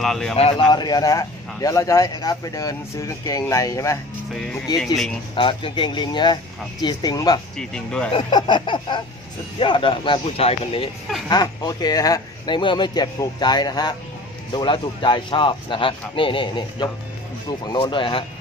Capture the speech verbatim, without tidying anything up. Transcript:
รอเรือไม่ เอ่อรอเรือนะฮะ ครับ เดี๋ยวเราจะให้ครับไปเดินซื้อกางเกงในใช่ไหม ซื้อ เมื่อกี้ กางเกงลิง เอ่อกางเกงลิงใช่ไหม ครับ จีสติงป่ะ จีจริงด้วย สุดยอดอะแม่ผู้ชายคนนี้อ่ะโอเคฮะ ในเมื่อไม่เจ็บถูกใจนะฮะ ดูแล้วถูกใจชอบนะฮะ นี่นี่นี่ยกดูฝั่งโน้นด้วยฮะ